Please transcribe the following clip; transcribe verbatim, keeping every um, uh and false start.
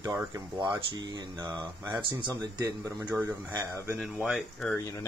Dark and blotchy, and uh, I have seen some that didn't, but a majority of them have. And then white, or you know,